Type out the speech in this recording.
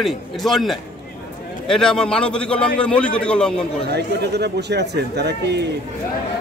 It's অন্যায়। এটা আমার মানবাধিকার লঙ্ঘন, মৌলিক অধিকার লঙ্ঘন করে। হাইকোর্টে যারা বসে আছেন তারা কি?